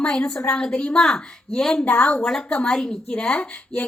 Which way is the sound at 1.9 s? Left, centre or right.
Left.